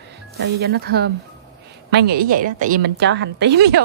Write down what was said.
Cho vô cho nó thơm. Mai nghĩ vậy đó, tại vì mình cho hành tím vô.